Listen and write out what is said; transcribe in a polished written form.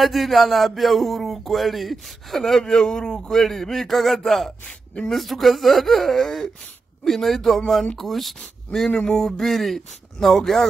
Imagine anaambia Uhuru ukweli, anaambia Uhuru ukweli. Mi Kang'ata nimestuka sana. Mi naitwa Mankush, mi ni mhubiri, naongea.